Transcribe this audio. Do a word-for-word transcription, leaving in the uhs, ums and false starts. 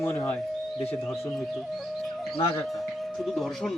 মনে হয় দেশে ধর্ষণ হইতো? না কাকা, শুধু ধর্ষণ।